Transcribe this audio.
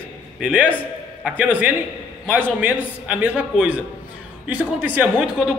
Beleza? A querosene, mais ou menos a mesma coisa. Isso acontecia muito quando